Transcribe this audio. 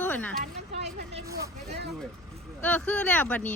น่ะ เออคือแล้วบัดนี้